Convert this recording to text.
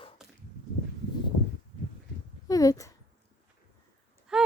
Evet.